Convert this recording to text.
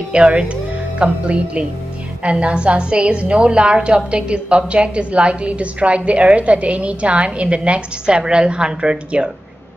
Earth completely. And NASA says no large object is likely to strike the Earth at any time in the next several hundred years.